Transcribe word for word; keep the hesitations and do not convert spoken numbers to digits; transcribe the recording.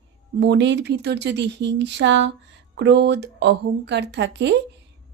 মনের ভিতর যদি হিংসা, ক্রোধ, অহংকার থাকে।